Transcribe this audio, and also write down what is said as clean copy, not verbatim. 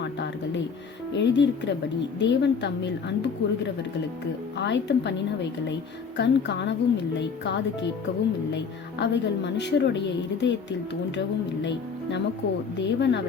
மாட்டார்களே. எழுதியிருக்கிறபடி தேவன் தம்மில் அன்பு கூறுகிறவர்களுக்கு ஆயத்தம் பண்ணினவைகளை கண் காணவும் இல்லை, காது கேட்கவும் இல்லை, அவைகள் மனுஷருடைய இருதயத்தில் தோன்றவும் இல்லை. நமக்கோ தேவன்.